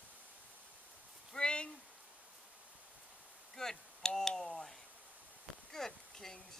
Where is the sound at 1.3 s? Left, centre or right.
Centre.